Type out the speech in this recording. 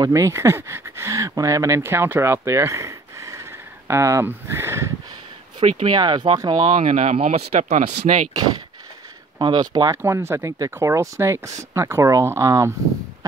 With me when I have an encounter out there. Freaked me out. I was walking along and almost stepped on a snake. One of those black ones. I think they're coral snakes. Not coral. I